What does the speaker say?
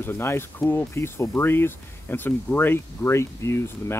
A nice, cool, peaceful breeze and some great, great views of the mountains.